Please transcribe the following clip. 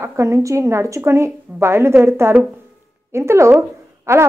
అక్కడి నుంచి నడుచుకొని బయలుదేరుతారు. ఇంతలో అలా.